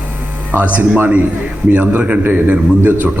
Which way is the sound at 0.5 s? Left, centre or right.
Right.